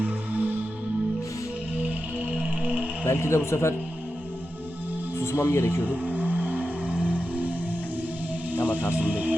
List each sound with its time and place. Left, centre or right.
0.0 s music: right
1.8 s music: right
3.1 s a man's voice: left
5.2 s speech: left
5.8 s vehicle: right
6.9 s music: right
9.0 s music: right